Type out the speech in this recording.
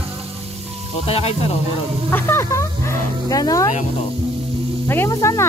O, taya kayo sir, oh, meron. Ganon? Taya mo to. Lagay mo sana.